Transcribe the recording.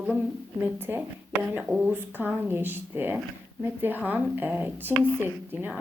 Mete yani Oğuz Kağan geçti. Metehan Çin Seddi'ni.